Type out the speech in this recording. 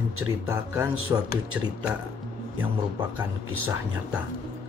Menceritakan suatu cerita yang merupakan kisah nyata.